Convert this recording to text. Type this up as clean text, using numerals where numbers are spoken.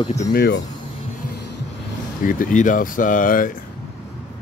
Look at the meal. You get to eat outside.